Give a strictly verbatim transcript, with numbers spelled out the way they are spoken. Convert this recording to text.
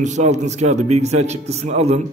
Aldığınız kağıdı bilgisayar çıktısını alın.